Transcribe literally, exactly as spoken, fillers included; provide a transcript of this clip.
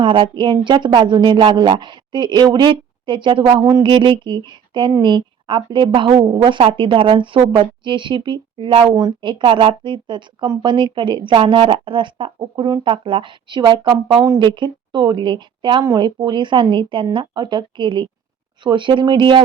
महाराज यांच्याच बाजूने लागला. ते एवढे त्याच्यात वाहून गेले की त्यांनी आपले भाऊ व साथीदारांसोबत जेसीबी लावून एका रात्रीतच कंपनीकडे जाणारा रस्ता उखडून टाकला. शिवाय कंपाऊंड देखील तोडले. त्यामुळे पोलिसांनी त्यांना अटक केली. Social media.